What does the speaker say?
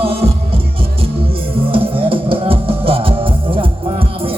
ที่บวชเป็นพระสาธุมาพี่